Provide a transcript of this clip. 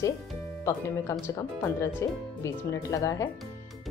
पकने में कम से कम 15 से 20 मिनट लगा है।